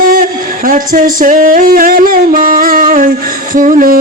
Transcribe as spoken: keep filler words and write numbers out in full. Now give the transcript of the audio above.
আছে সেই আলোময় ফুলে।